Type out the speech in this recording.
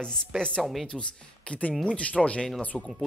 Especialmente os que têm muito estrogênio na sua composição.